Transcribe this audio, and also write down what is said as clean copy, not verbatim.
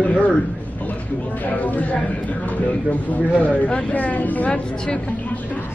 Hurt. Gotta come from behind. Okay, so that's two.